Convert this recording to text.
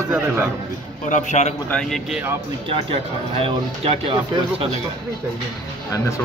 खिला रहा हूँ। और आप शाहरुख बताएंगे कि आपने क्या क्या खाया है और क्या क्या आपको अच्छा लगा। मैंने।